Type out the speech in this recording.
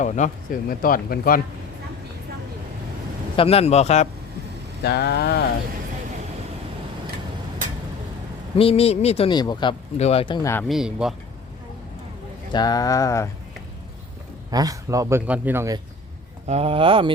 เนาะซื้อมือต้อนเพิ่นก่อน สำนั่นบ่ครับ จ้า มีตัวนี้บ่ครับหรือว่าทั้งหน้ามีอีกบ่ จ้า ฮะรอเบิ่งก่อนพี่น้องเอ้ย มี